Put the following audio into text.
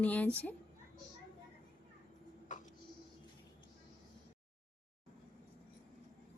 নিয়েছি।